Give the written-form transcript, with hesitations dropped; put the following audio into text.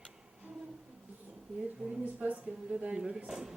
Є відповідні списки людей, яких.